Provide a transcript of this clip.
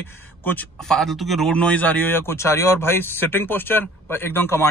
कुछ फालतू की रोड नॉइज आ रही हो या कुछ आ रही हो। और भाई सिटिंग पोस्चर एकदम कमांड।